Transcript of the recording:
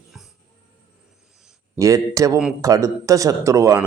ഏറ്റവും കടുത്ത ശത്രുവാണ്.